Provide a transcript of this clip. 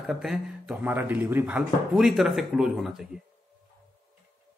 करते हैं तो हमारा डिलीवरी वाल्व पूरी तरह से क्लोज होना चाहिए।